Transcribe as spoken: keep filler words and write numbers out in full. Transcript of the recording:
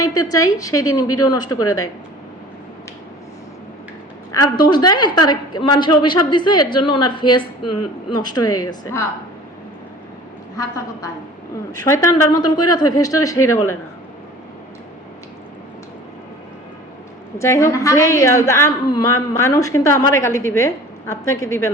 বানাইতে চাই সেই দিন ভিডিও নষ্ট করে দেয়, আর দোষ দেয় তার মানুষের অভিশাপ দিছে, এর জন্য ওনার ফেস নষ্ট হয়ে গেছে। হ্যাঁ, হাসা কথাই। শয়তানটার মতন কইরা থয় ফেসটারে, সেইটা বলে না। যাই হোক, যেই মানুষ কিন্তু আমারে গালি দিবে, আপনাকে দিবে।